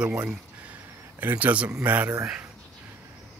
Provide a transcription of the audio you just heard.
One, and it doesn't matter.